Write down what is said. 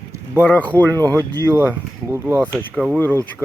Барахольного діла, будь ласочка, виручка.